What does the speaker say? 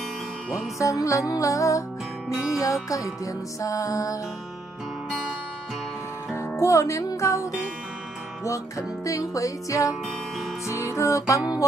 晚上冷了，你要盖点啥？过年高低，我肯定回家，记得帮我。